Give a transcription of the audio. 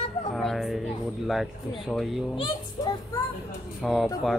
I would like to show you how about.